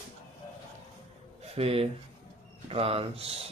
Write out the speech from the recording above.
फिर ट्रांस।